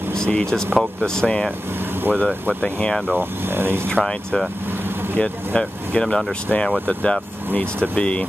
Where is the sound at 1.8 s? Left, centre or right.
Right.